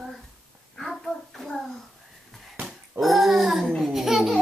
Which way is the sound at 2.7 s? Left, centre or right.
Centre.